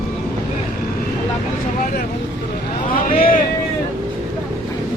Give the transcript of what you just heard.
আল্লাহ আপনাদের সবাই হেফাজত করুন।